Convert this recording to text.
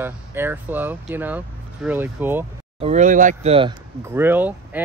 Airflow, you know, it's really cool. I really like the grill.